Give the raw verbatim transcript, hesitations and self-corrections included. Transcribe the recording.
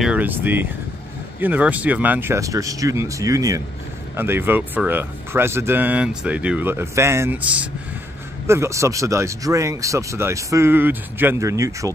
Here is the University of Manchester Students' Union, and they vote for a president, they do events, they've got subsidized drinks, subsidized food, gender-neutral.